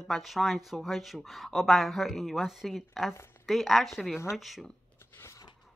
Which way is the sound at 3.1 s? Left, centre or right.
Left.